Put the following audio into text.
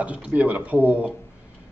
Just to be able to pull.